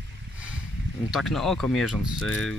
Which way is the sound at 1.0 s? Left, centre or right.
Centre.